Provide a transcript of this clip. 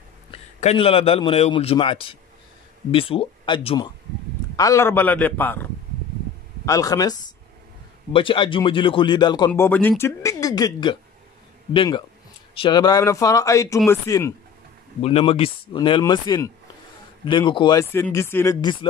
Kañ la la dal? Mu ne yowmul jumaati, bisu ajjuma. Àllarba la départ, alxames ba ci ajjuma ji la ko lii dal. Kon booba ñu ngi ci digg géej ga, dégg nga. Cheikh Ibrahima ne fara aytu ma seen, bul ne ma gis, neel ma seen, dégg nga ko, waaye seen gis seen ak gis la.